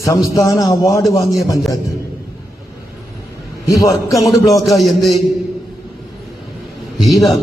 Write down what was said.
സംസ്ഥാന അവാർഡ് വാങ്ങിയ പഞ്ചായത്ത്. ഈ വർക്ക് അങ്ങോട്ട് ബ്ലോക്കായി. എന്തേ? ഈ